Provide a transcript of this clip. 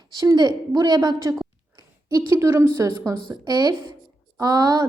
Şimdi buraya bakacak iki durum söz konusu. F, A,